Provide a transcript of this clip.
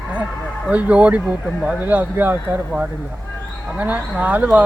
ഒരു ജോഡി പൂട്ടുമ്പോൾ അതിലധികം ആൾക്കാർ പാടില്ല. അങ്ങനെ 4.